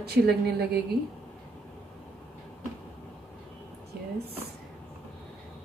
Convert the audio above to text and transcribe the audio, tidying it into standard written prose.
अच्छी लगने लगेगी। यस।